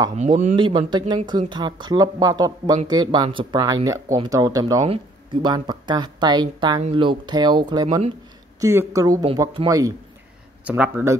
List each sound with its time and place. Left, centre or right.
0.1 s speech: right
0.6 s speech: centre